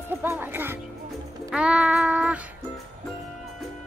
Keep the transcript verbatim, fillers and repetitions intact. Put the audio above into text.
Ah.